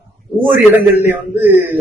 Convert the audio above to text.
ஒவ்வொரு இடங்கள்லயும் வந்து.